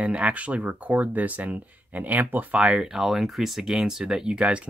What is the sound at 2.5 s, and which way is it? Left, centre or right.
Speech, centre.